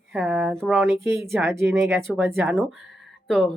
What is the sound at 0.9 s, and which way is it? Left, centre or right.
A woman's voice, centre.